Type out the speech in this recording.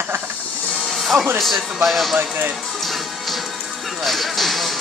I want to set somebody up like that. Be like,